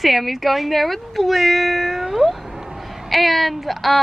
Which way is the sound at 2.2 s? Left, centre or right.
Centre.